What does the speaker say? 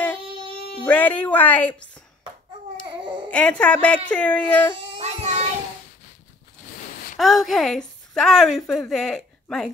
Ready wipes. Antibacterial. Okay, sorry for that. My